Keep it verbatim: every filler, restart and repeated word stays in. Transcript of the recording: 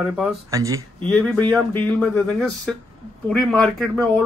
हमारे पास। हाँ जी। ये भी भैया हम डील में दे देंगे, पूरी मार्केट में ऑल।